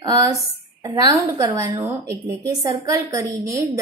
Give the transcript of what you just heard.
Round કરવાનો, એટલે કે સર્કલ કરીને.